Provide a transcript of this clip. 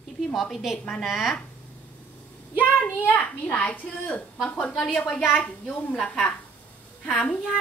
ที่พี่หมอไปเด็ดมานะ หญ้าเนี้ยมีหลายชื่อบางคนก็เรียกว่าหญ้าหิยุ่มล่ะค่ะ หาไม่ยาก